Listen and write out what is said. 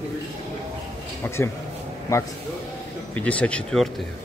Максим, Макс, 54-й.